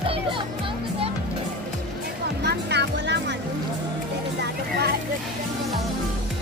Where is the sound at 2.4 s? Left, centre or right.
Right.